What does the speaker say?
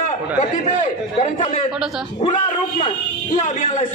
कतिपय गरिन्छ खुला रूपमा यी अभियानलाई।